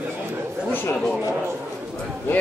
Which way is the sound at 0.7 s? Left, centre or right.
Left.